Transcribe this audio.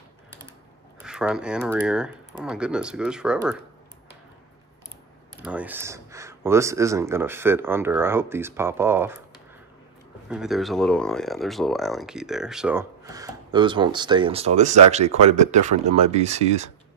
Front and rear. Oh my goodness, it goes forever. Nice. Well, this isn't gonna fit under. I hope these pop off. Maybe there's a little, oh yeah, there's a little Allen key there. So those won't stay installed. This is actually quite a bit different than my BCs.